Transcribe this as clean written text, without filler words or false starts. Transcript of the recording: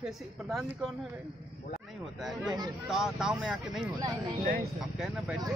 प्रधान जी कौन है भाई? नहीं होता है, ताव में आके नहीं होता है। हम कहना बैठे।